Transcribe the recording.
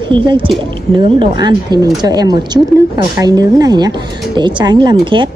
Khi các chị nướng đồ ăn thì mình cho em một chút nước vào khay nướng này nhé, để tránh làm khét.